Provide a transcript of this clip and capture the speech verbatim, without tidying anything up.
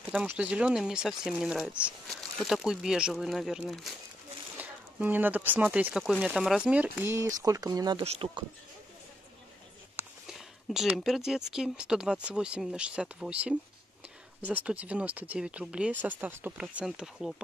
Потому что зеленый мне совсем не нравится. Вот такую бежевую, наверное. Но мне надо посмотреть, какой у меня там размер и сколько мне надо штук. Джемпер детский, сто двадцать восемь на шестьдесят восемь. За сто девяносто девять рублей. Состав сто процентов хлопок.